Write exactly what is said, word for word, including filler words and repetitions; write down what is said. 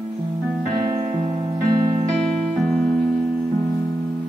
(no speech)